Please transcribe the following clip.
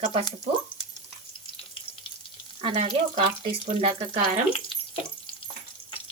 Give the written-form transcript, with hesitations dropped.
పసుపు, అలాగే ఒక half tea spoon దాకా కారం.